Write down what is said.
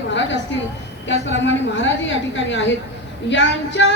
महाराज असतील, त्याचप्रमाणे महाराज या ठिकाणी आहेत. यांच्या.